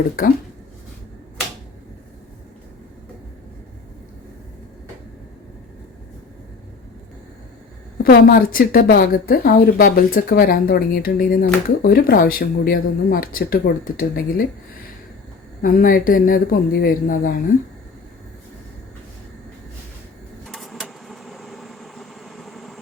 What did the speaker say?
കൊടുക്കാം. അപ്പോൾ ആ മറിച്ചിട്ട ഭാഗത്ത് ആ ഒരു ബബിൾസൊക്കെ വരാൻ തുടങ്ങിയിട്ടുണ്ടെങ്കിൽ നമുക്ക് ഒരു പ്രാവശ്യം കൂടി അതൊന്ന് മറിച്ചിട്ട് കൊടുത്തിട്ടുണ്ടെങ്കിൽ നന്നായിട്ട് തന്നെ അത് പൊന്തി വരുന്നതാണ്.